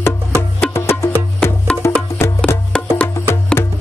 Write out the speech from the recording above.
(no speech)